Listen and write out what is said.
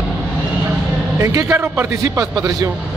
¿En qué carro participas, Patricio?